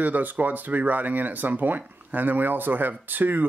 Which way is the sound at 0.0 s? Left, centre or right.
Right.